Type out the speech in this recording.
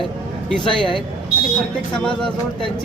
ईसाई आहेत आणि प्रत्येक समाजाजवळ त्यांची.